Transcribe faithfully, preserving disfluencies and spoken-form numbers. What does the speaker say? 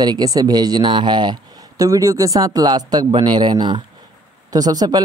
तरीके से भेजना है। तो वीडियो के साथ लास्ट तक बने रहना। तो सबसे पहले।